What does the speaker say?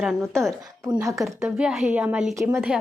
मित्रांनो, तर पुन्हा कर्तव्य आहे या मालिकेमध्ये.